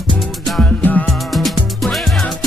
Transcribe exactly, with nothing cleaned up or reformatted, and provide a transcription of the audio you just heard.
Kulala.